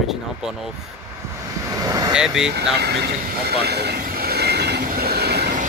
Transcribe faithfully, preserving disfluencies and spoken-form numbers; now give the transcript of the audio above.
München Hauptbahnhof. R B nach München Hauptbahnhof.